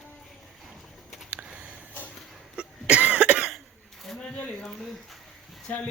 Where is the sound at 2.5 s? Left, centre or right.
Right.